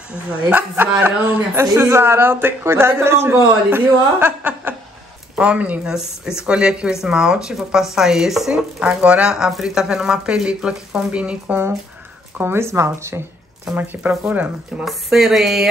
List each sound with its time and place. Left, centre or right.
0.1 s a man's voice: right
12.4 s speech: right
13.7 s a man's voice: right
14.9 s speech: centre